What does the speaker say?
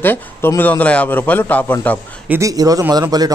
అయితే 950 రూపాయలు top and top. ఇది ఈరోజు మదనపల్లి.